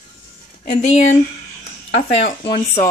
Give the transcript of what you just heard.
And then I found one saw.